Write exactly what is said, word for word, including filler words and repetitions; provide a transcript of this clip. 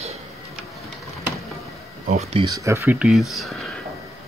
Of these F E Ts.